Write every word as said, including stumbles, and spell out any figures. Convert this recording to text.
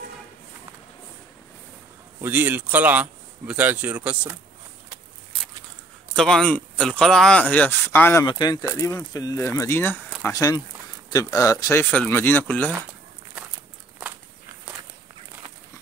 ودي القلعة بتاعة جيروكاسترا. طبعا القلعة هي في أعلى مكان تقريبا في المدينة عشان تبقى شايفة المدينة كلها.